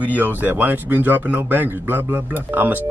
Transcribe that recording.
Videos that why ain't you been dropping no bangers, blah, blah, blah. I'ma